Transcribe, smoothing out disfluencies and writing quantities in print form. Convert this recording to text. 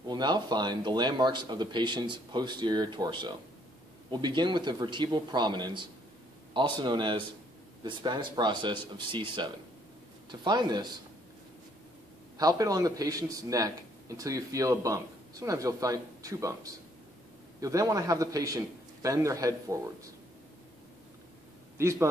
We'll now find the landmarks of the patient's posterior torso. We'll begin with the vertebral prominence, also known as the spinous process of C7. To find this, palpate along the patient's neck until you feel a bump. Sometimes you'll find two bumps. You'll then want to have the patient bend their head forwards. These bumps